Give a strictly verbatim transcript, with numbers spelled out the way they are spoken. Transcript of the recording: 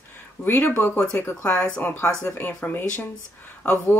Read a book or take a class on positive affirmations. Avoid